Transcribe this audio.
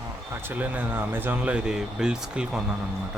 Actually నేను అమెజాన్లో ఇది బిల్డ్ స్కిల్ కొన్నాను అనమాట.